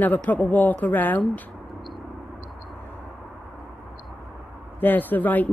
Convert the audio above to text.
Have a proper walk around. There's the right